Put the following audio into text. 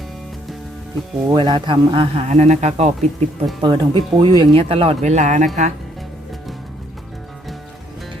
พี่ปูเวลาทำอาหารนะคะ ก็ปิดปิดเปิดเปิดของพี่ปูอยู่อย่างเงี้ยตลอดเวลานะคะ